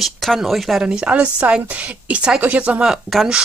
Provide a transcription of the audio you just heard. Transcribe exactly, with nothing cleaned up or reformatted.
Ich kann euch leider nicht alles zeigen. Ich zeige euch jetzt nochmal ganz